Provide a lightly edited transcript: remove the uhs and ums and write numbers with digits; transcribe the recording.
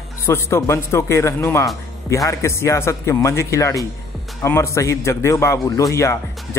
सोचतो बंचतो के रहनुमा, बिहार के सियासत के मंझ खिलाड़ी अमर शहीद जगदेव बाबू लोहिया।